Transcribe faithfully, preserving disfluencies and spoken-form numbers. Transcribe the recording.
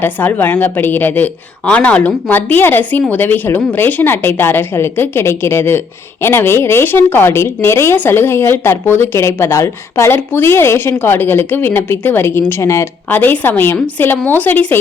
அரசால் வழங்கப்படுகிறது. ஆனாலும் மத்திய அரசின் உதவிகளும் ரேஷன் அட்டைதாரர்களுக்கு கிடைக்கிறது. எனவே ரேஷன் கார்டில் நிறைய சலுகைகள் தற்போது கிடைப்பதால் பலர் புதிய ரேஷன் கார்டுகளுக்கு விண்ணப்பித்து வருகின்றனர். அதே சமயம் சில மோசடி.